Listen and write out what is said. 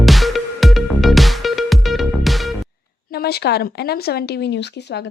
నమస్కారం, NM7 TV న్యూస్కి స్వాగతం.